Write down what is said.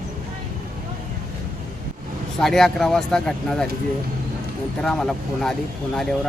11:30 वाजता घटना झाली. ते नंतर आम्हाला फोन आली. फोन आल्यावर.